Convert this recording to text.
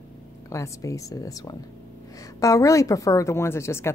glass beads to this one. But I really prefer the ones that just got